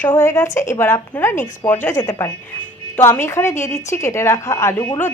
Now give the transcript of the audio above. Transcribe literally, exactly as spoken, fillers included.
হয়ে গেছে, এবার আপনারা নেক্সট পর্যায়ে যেতে পারেন। তো আমি এখানে দিয়ে দিচ্ছি কেটে রাখা আলুগুলো।